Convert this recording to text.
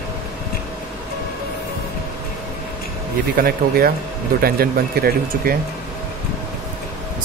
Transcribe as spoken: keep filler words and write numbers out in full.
ये भी कनेक्ट हो गया, दो टेंजेंट बन के रेडी हो चुके हैं।